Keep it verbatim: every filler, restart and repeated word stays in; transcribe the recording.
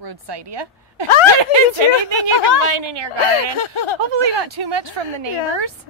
Roadsidea. It's anything you can find in your garden. Hopefully not too much from the neighbors.